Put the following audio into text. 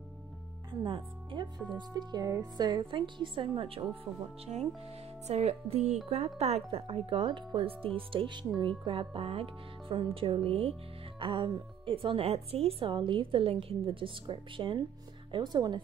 And that's it for this video. So thank you so much all for watching. So the grab bag that I got was the stationery grab bag from Jolee. It's on Etsy, so I'll leave the link in the description. I also want to